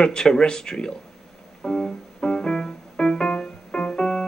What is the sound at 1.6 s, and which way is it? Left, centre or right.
Music, centre.